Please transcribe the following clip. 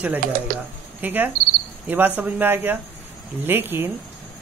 चला जाएगा। ठीक है, ये बात समझ में आ गया। लेकिन